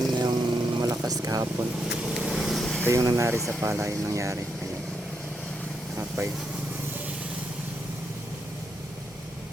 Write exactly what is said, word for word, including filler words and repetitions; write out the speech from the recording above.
Yung malakas kahapon. Ito yung nangyari sa palay, nangyari. Ayan. Apay.